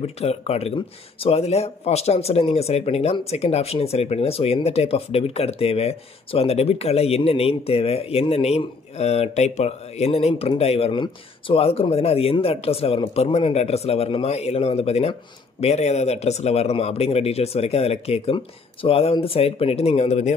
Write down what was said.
Debit card இருக்கும். So அதில் first ஆப்ஷனை நீங்கள் செலக்ட் பண்ணிக்கலாம், செகண்ட் ஆப்ஷனையும் செலக்ட் பண்ணிக்கலாம். ஸோ எந்த type of debit card தேவை, ஸோ அந்த டெபிட் கார்டில் என்ன நேம் தேவை, என்ன நேம் டைப், என்ன நேம் பிரிண்ட் ஆகி வரணும். ஸோ அதுக்கப்புறம் பார்த்தீங்கன்னா அது எந்த அட்ரஸில் வரணும், பெர்மனெண்ட் அட்ரஸில் வரணுமா இல்லைன்னா வந்து பார்த்தீங்கன்னா வேறு ஏதாவது அட்ரஸில் வரணுமா அப்படிங்கிற டீட்டெயில்ஸ் வரைக்கும் அதில் கேட்கும். ஸோ அதை வந்து செலக்ட் பண்ணிவிட்டு நீங்கள் வந்து பார்த்தீங்கன்னா